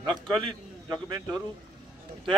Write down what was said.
नक्कली डकुमेन्टहरू।